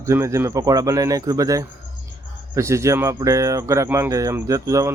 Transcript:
ધીમે ધીમે પકોડા બનાવી નાખ્યું બધાય. પછી જેમ આપણે ગ્રાહક માંગે એમ દેતું જવાનું.